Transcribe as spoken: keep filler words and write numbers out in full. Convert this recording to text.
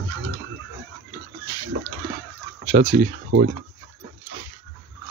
Schatzi, holt.